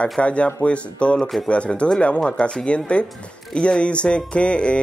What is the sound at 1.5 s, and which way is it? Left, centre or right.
Speech, left.